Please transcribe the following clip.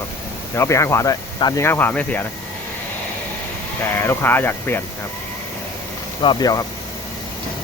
เดี๋ยวเราเปลี่ยนข้างขวาด้วย ตามจริงข้างขวาไม่เสียนะ แต่ลูกค้าอยากเปลี่ยนนะครับ รอบเดียวครับ